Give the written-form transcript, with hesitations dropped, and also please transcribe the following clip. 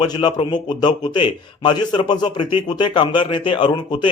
जिल्हा प्रमुख उद्धव कुते, माजी सरपंच प्रीती कुते, कामगार नेते अरुण कुते.